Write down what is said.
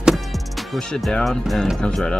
Push it down and it comes right out.